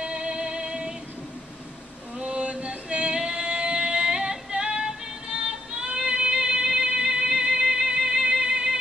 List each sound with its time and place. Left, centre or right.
0.0 s music: right
2.1 s music: right